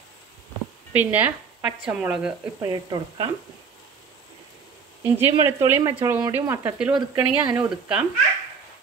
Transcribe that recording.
പിന്നെ പച്ചമുളക് ഇപ്പോഴിട്ട് കൊടുക്കാം. ഇഞ്ചിയും വെളുത്തുള്ളിയും പച്ചമുളകും കൂടി മൊത്തത്തിൽ ഒതുക്കണമെങ്കിൽ അങ്ങനെ ഒതുക്കാം.